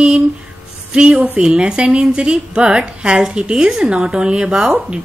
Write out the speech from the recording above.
Free of illness and injury, but health, it is not only about